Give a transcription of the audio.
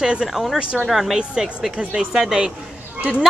As an owner surrender on May 6th because they said they did not.